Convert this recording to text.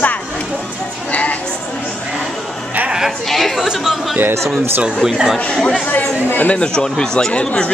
Yeah, some of them still going for that. And then there's John, who's like,